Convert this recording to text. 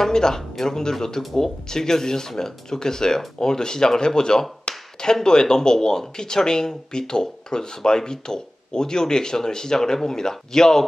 합니다. 여러분들도 듣고 즐겨주셨으면 좋겠어요. 오늘도 시작을 해보죠. 텐도의 Number One featuring 비토, produced by 비토. 오디오 리액션을 시작을 해봅니다. Yo.